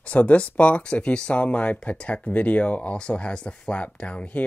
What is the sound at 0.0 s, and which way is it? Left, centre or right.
Speech, left.